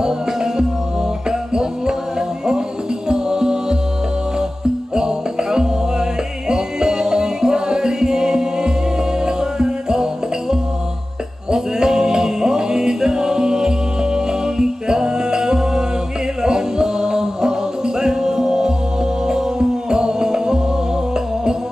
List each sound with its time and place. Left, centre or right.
0.0 s music: right
4.9 s music: right
11.5 s music: centre